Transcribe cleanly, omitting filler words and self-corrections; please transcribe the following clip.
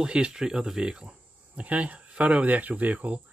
History of the vehicle. Okay, photo of the actual vehicle.